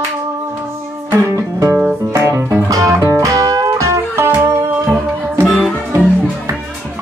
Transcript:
(no speech)